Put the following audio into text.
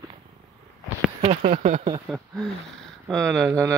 Oh là là là.